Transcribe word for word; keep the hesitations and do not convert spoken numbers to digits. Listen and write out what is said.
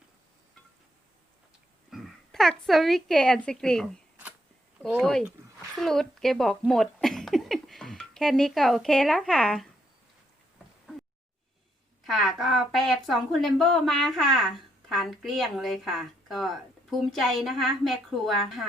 Tack så mycket, älskling. โอ้ย slut แกบอกหมด แค่นี้ก็โอเคแล้วค่ะ ค่ะก็ไปแอบส่องคุณเลมโบ้มาค่ะ ทานเกลี้ยงเลยค่ะ ก็ภูมิใจนะคะ แม่ครัวหา